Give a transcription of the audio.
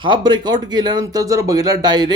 हा ब्रेकआउट गेल्यानंतर जर बघितला डायरेक्ट.